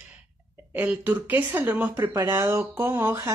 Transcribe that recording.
El turquesa lo hemos preparado con hojas.